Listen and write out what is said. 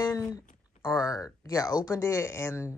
Opened it, and